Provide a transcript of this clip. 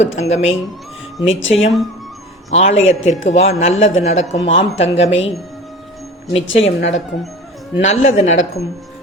தங்கமே, நிச்சயம் ஆலயத்திற்கு வா, நல்லது நடக்கும். ஆம் தங்கமே, நிச்சயம் நடக்கும், நல்லது நடக்கும்.